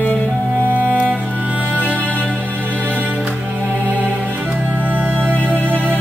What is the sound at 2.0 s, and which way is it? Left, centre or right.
Music, left.